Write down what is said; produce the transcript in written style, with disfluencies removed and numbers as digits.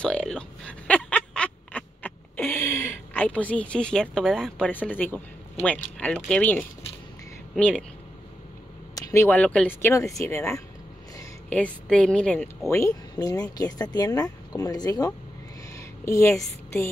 Suelo. Ay, pues sí, sí es cierto, ¿verdad? Por eso les digo. Bueno, a lo que vine. Miren. Digo, a lo que les quiero decir, ¿verdad? Miren, hoy vine aquí a esta tienda, como les digo. Y